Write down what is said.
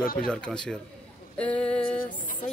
RPG Arc-en-Ciel?